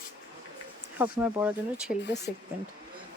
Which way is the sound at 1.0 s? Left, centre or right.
Centre.